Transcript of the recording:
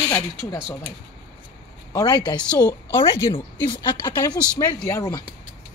These are the two that survive. All right, guys. So oregano, if I can even smell the aroma.